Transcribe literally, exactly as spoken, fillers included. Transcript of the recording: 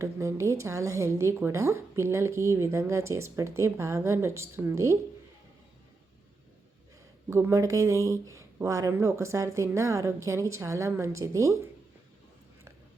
ఉంటుందండి, చాలా హెల్దీ కూడా. పిల్లలకి ఈ విధంగా చేసి పెడితే బాగా నచ్చుతుంది. గుమ్మడికాయ వారంలో ఒకసారి తిన్నా ఆరోగ్యానికి చాలా మంచిది.